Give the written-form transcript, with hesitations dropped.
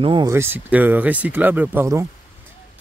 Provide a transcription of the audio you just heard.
Non recyclable, pardon.